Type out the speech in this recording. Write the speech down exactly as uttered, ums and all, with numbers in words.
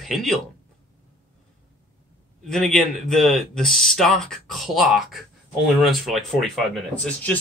pendulum. Then again, the, the stock clock only runs for like forty-five minutes. It's just